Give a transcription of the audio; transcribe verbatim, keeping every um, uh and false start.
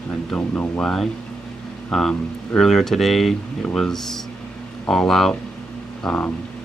I don't know why. Um, earlier today it was all out. Um,